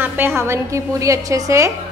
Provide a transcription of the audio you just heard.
यहाँ पे हवन की पूरी अच्छे से।